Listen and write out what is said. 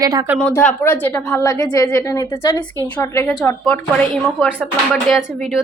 ঢাকার মধ্যে আপুরা যেটা ভালো লাগে, যে যেটা নিতে চান স্ক্রিনশট রেখে ঝটপট করে imo WhatsApp number দেওয়া আছে ভিডিও।